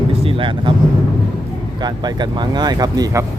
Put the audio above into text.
ดิสนีย์แลนด์นะครับ การไปกันมาง่ายครับนี่ครับ